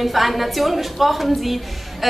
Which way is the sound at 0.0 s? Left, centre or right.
Centre.